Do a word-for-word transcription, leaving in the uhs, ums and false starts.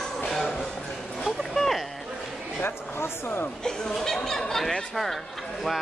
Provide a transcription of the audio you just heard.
Oh, look at that. That's awesome. Yeah, that's her. Wow.